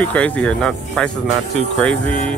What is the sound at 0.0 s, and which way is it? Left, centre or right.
Speech, centre.